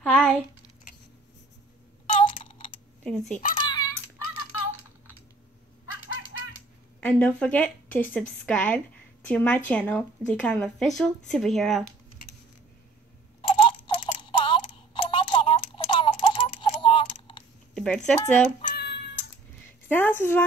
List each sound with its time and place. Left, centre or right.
0.0 s a sound: centre
2.0 s a sound: left
3.0 s speech: centre
3.5 s typing: centre
4.2 s typing: left
7.0 s a woman's voice: centre
13.4 s clock: centre
15.0 s tick: centre
17.7 s a woman's voice: centre
18.6 s cat: left
19.9 s a woman's voice: centre